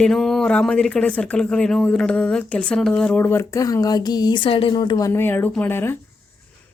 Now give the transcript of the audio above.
ಏನೋ ರಾಮ ಮಂದಿರ ಕಡೆ ಸರ್ಕಲ್ ಕಡೆ ಏನೋ ಇದು ನಡೆದದ, ಕೆಲಸ ನಡೆದದ, ರೋಡ್ ವರ್ಕ್. ಹಾಗಾಗಿ ಈ ಸೈಡ್ ನೋಡ್ರಿ, ಒನ್ ವೇ ಎರಡಕ್ಕೆ ಮಾಡ್ಯಾರ.